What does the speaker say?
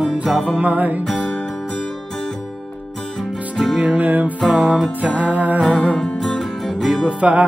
Of our minds, stealing from a time we were far.